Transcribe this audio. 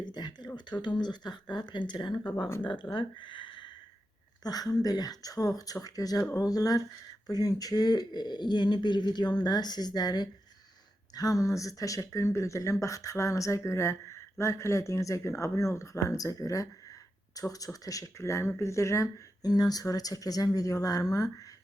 Evdədir. Oturduğumuz otaqda pəncərənin qabağındadılar. Baxın belə çox-çox gözəl oldular. Bugünkü yeni bir videomda sizləri hamınızı təşəkkürümü bildirirəm. Baxdıqlarınıza görə, like elədiyinizə görə, abunə olduqlarınıza görə çox-çox təşəkkürlərimi bildirirəm. İndən sonra çəkəcəm videolarımı.